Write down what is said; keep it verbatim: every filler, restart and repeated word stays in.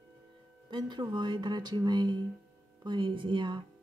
Pentru voi, dragii mei, poezia.